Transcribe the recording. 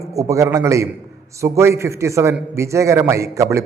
ഉപകരണങ്ങളെയും Sukhoi 57 വിജയകരമായി.